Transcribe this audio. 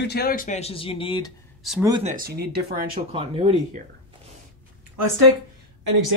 Taylor expansions, you need smoothness, you need differential continuity here. Let's take an example.